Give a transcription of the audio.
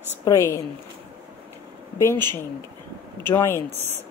Sprain, pinching, joints.